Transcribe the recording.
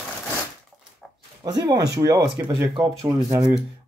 Azért van súlya ahhoz képest, hogy egy kapcsolóüzemű.